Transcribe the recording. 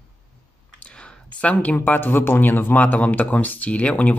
Сам геймпад выполнен в матовом таком стиле, у него